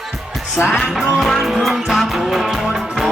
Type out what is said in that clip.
แสงตะวันเพิ่งจะโผล่พ้นข